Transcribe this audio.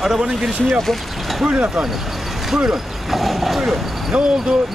Arabanın girişini yapın. Buyurun efendim. Buyurun. Buyurun. Ne oldu?